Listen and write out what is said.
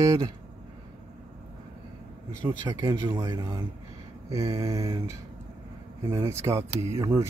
There's no check engine light on, and then it's got the emergency.